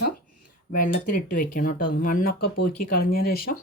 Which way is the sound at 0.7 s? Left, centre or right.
Left.